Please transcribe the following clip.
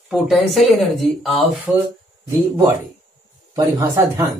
Potential energy of the body. परिभाषा ध्यान।